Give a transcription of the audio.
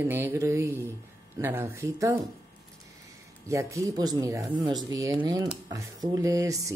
Negro y naranjita. Y aquí, pues mirad, nos vienen azules.